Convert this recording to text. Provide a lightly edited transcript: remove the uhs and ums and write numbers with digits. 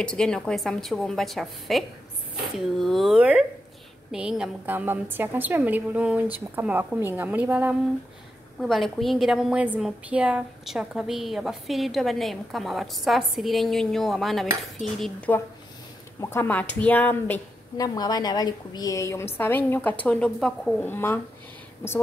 Tugenda okukozesa mu kibumba kyaffe. Naye nga mugamba mutya? Kansibe muli bulungi, Mukama bakumye nga muli balamu. Mwebale kuyingira mu mwezi mupya. Kyakabi abafiiriddwa bannaye, Mukama abatusaasirire nnyo nnyo abaana betufiiriddwa. Mukama atuyambe. Nammwe abaana bali ku byeyo, musabe nnyo Katonda obbakuuma.